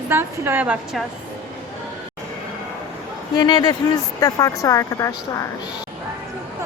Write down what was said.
Bizden filoya bakacağız. Yeni hedefimiz Defacto arkadaşlar.